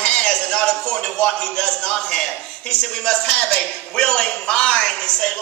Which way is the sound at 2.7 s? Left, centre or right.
Centre.